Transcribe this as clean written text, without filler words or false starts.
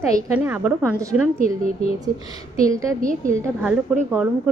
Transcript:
তাই এখানে আবারও 50 গ্রাম তেল দিয়ে দিয়েছি। তেলটা দিয়ে তেলটা ভালো করে গরম করে।